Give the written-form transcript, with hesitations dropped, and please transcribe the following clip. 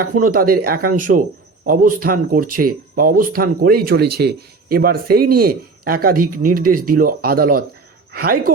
এখনও তাদের একাংশ অবস্থান করছে বা অবস্থান করেই চলেছে। এবার সেই নিয়ে একাধিক নির্দেশ দিল আদালত। হাইকোর্ট।